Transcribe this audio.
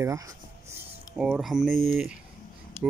और हमने ये।